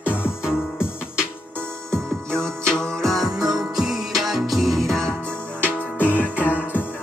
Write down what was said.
夜空のキラキラ。